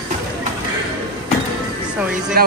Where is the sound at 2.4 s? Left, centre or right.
Right.